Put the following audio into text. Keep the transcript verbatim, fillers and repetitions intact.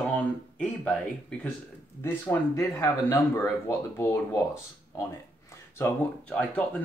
On eBay, because this one did have a number of what the board was on it. So I, I got the